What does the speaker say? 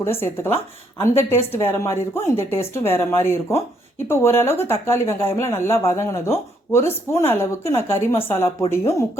கூட சேர்த்துக்கலாம். அந்த டேஸ்ட் வேறு மாதிரி இருக்கும், இந்த டேஸ்ட்டும் வேறு மாதிரி இருக்கும். இப்போ ஓரளவுக்கு தக்காளி வெங்காயம்லாம் நல்லா வதங்கினதும் ஒரு ஸ்பூன் அளவுக்கு நான் கறி மசாலா பொடியும்